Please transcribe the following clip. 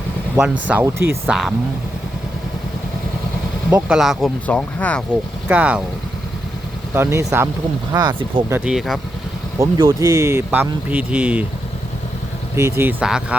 วันเสาร์ที่ 3 มกราคม 2569 ตอนนี้3ทุ่ม56นาทีครับ ผมอยู่ที่ปั๊ม PT สาขา